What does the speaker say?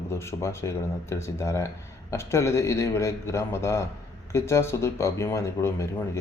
ಶುಭಾಶಯಗಳನ್ನು ತಿಳಿಸಿದ್ದಾರೆ. ಅಷ್ಟೇ ಅಲ್ಲದೆ ಇದೇ ವೇಳೆ ಗ್ರಾಮದ ಕಿಚ್ಚ ಸುದೀಪ್ ಅಭಿಮಾನಿಗಳು ಮೆರವಣಿಗೆ.